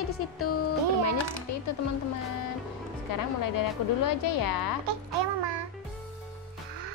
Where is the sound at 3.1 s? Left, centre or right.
Left.